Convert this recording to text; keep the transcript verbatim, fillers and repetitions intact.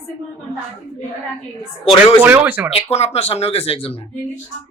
পরেও পরেও হয়েছে ম্যাডাম। এখন আপনার সামনেও গেছে একজন।